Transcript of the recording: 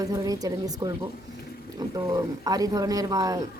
ধরনের চ্যালেঞ্জেস করব। তো আর এই ধরনের বা।